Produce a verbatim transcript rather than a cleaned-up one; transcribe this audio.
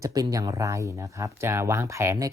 จะเป็นอย่างไรนะครับ จะวางแผนใน